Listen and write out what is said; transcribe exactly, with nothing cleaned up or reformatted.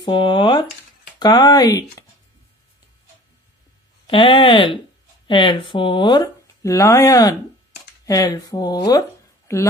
For kite. L. L for lion. L for